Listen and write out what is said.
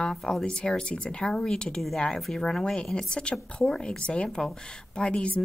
Off all these heresies, and how are we to do that if we run away? And it's such a poor example by these.